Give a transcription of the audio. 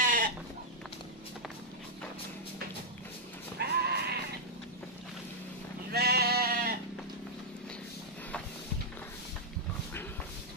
(no speech)